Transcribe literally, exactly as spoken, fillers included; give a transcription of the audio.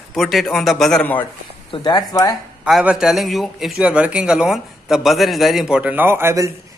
Put it on the buzzer mode. So that's why I was telling you, if you are working alone, the buzzer is very important. Now I will